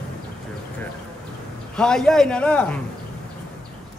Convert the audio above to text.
速いなら。